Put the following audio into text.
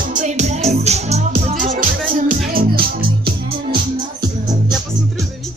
Надеюсь, что когда-нибудь я посмотрю это видео.